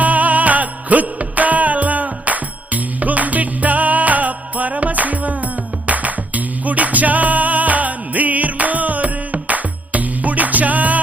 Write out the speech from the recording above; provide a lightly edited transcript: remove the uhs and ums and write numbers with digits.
குத்தாலம் கும்பிட்டா பரமசிவன், குடிச்சா நீர்மோரு, புடிச்சா.